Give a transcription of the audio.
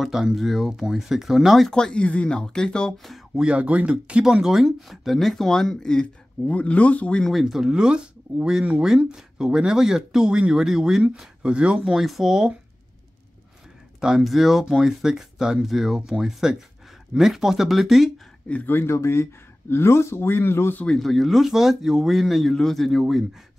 Times 0.6. So now it's quite easy now. Okay, so we are going to keep on going. The next one is lose, win, win. So lose, win, win. So whenever you have two win, you already win. So 0.4 times 0.6 times 0.6. Next possibility is going to be lose, win, lose, win. So you lose first, you win, and you lose, and you win.